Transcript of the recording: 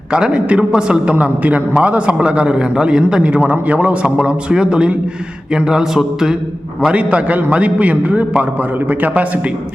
கடனை திரும்ப செலுத்தும் நாம் திறன். மாத சம்பளக்காரர்கள் என்றால் எந்த நிறுவனம், எவ்வளவு சம்பளம், சுயதொழில் என்றால் சொத்து, வரி தாக்கல் மதிப்பு என்று பார்ப்பார்கள். இப்போ கெப்பாசிட்டி.